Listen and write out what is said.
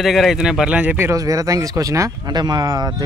దగ్గర అవుతున్నాయి బర్రెలు అని చెప్పి ఈరోజు వేరే తాంగి తీసుకొచ్చిన. అంటే మా